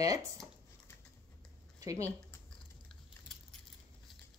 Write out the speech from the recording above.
Trade me.